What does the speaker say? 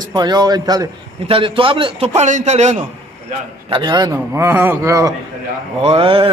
Espanhol, italiano. Tu parla italiano? Italiano. Italiano. Italiano.